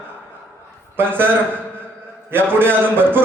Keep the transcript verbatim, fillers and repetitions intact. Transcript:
पण सर, यापुढे अजून भरपूर.